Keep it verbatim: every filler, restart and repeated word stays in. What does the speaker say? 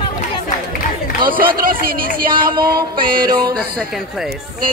Nosotros iniciamos, pero The second place.